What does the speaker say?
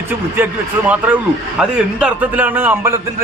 വൃത്തിയാക്കി വെച്ചത് മാത്രമേ ഉള്ളൂ. അത് എന്തർത്ഥത്തിലാണ് അമ്പലത്തിന്റെ?